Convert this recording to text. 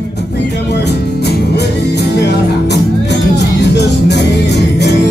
Freedom work. Amen. In Jesus' name.